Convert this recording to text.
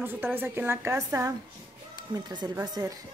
Otra vez aquí en la casa, mientras él va a hacer.